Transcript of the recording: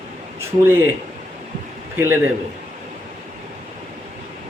ছুঁড়ে ফেলে দেবে।